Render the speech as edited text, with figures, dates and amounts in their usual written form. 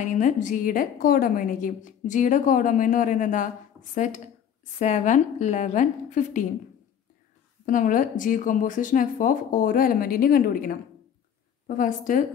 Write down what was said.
നിന്ന് ജിയുടെ കോഡൊമൈനേക്ക്. ജിയുടെ കോഡൊമൈൻ എന്ന് പറയുന്നത് എന്താ? സെറ്റ് 7, 11, 15. അപ്പോൾ നമ്മൾ G composition F of ഓരോ എലമെൻറ്റിന്റെയും കണ്ടുപിടിക്കണം. അപ്പോൾ ഫസ്റ്റ്